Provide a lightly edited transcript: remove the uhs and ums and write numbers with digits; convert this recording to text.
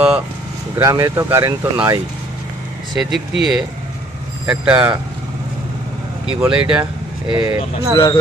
গ্রামে তো কারেন্ট তো নাই, সেদিক দিয়ে একটা কি বলে এটা,